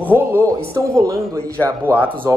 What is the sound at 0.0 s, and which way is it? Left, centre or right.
Speech, right.